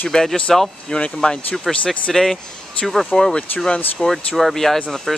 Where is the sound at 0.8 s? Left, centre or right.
Left.